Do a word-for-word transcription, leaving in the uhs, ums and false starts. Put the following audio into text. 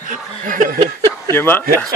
Yema.